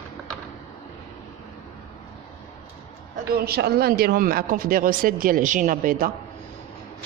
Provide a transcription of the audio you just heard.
هادو ان شاء الله نديرهم معكم في des recettes ديال العجينة بيضاء.